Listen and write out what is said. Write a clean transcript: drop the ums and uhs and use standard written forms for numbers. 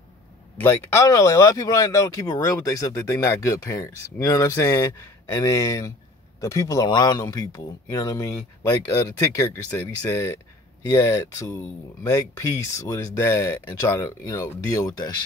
Like, I don't know, like, a lot of people don't keep it real with themselves that they not good parents. You know what I'm saying? And then the people around them people, you know what I mean? Like the Tick character said, he said he had to make peace with his dad and try to, you know, deal with that shit.